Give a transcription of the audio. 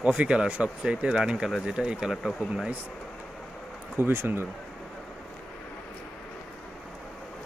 Coffee colour সবচাইতে running colour যেটা, এই কালারটাও খুব নাইস, খুবই সুন্দর।